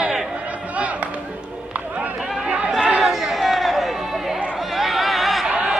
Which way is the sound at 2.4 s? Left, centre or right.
Right.